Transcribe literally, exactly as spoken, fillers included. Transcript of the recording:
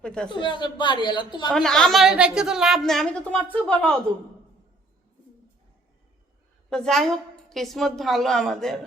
কইতাছে। তুমি আজ বাড়ি এলা তোমার। মানে আমার এটাকে তো লাভ নেই, আমি তো তোমার চেয়ে বড় অদম। তো যাই হোক, কিসমত ভালো আমাদের।